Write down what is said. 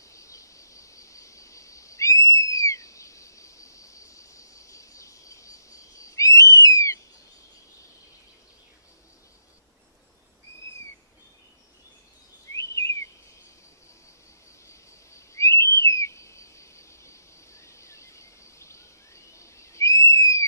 (no speech)